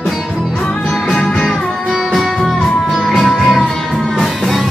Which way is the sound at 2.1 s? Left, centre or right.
Centre.